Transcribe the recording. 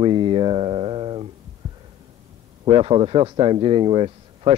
We were for the first time dealing with fresh.